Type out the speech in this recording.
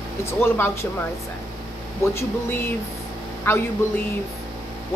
It's all about your mindset. What you believe, how you believe,